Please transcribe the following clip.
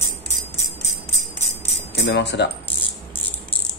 Okey, memang sedap.